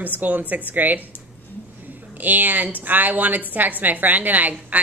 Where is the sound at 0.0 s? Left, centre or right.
Right.